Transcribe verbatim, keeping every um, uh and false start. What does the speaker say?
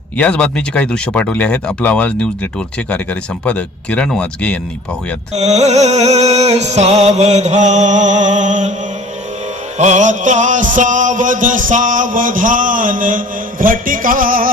याच बातमीची काही दृश्य पाठवली आहेत आपला आवाज न्यूज नेटवर्कचे कार्यकारी संपादक किरण वाजगे यांनी. पाहूयात. सावधान, आता सावध सावधान घटिका.